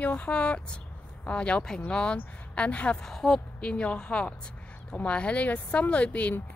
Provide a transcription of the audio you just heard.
Your heart 啊，有平安，and have hope in your heart，同埋喺你嘅心裏邊。